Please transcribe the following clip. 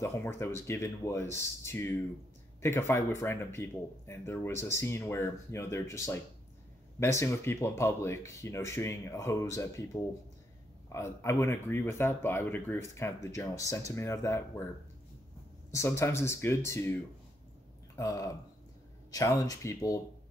The homework that was given was to pick a fight with random people. And there was a scene where, you know, they're just like messing with people in public, you know, shooting a hose at people. I wouldn't agree with that, but I would agree with kind of the general sentiment of that, where sometimes it's good to challenge people.